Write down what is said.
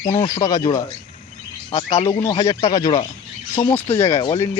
1500 টাকা জোড়া, আর কালোগুলো 1000 টাকা জোড়া। সমস্ত জায়গায় অল ইন্ডিয়া।